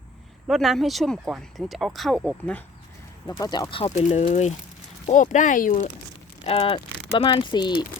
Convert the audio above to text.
รดน้ำให้ชุ่มก่อนถึงจะเอาเข้าอบนะ แล้วก็จะเอาเข้าไปเลย อบได้อยู่ ประมาณสี่